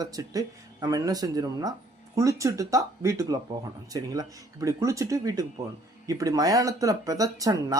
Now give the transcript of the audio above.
புதைச்சிட்டு நம்ம என்ன செஞ்சிடணும்னா குளிச்சுட்டு தான் வீட்டுக்குள்ளே போகணும். சரிங்களா? இப்படி குளிச்சுட்டு வீட்டுக்கு போகணும். இப்படி மயானத்தில் புதைச்ச.